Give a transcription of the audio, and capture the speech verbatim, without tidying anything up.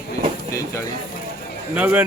वीस सेहेचाळीस. नव्याण्णव.